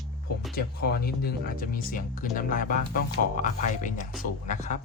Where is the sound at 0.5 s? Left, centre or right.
Left.